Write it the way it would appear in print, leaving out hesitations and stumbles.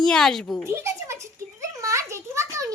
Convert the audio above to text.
নিয়ে আসবো। ঠিক আছে মা, ছুটকি দিদির মা জেঠিমাকেও।